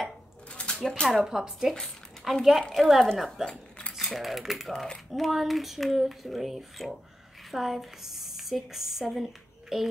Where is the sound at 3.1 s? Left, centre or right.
Centre.